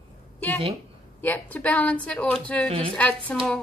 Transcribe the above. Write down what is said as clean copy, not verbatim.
Yeah. You think? Yep, to balance it or to just add some more.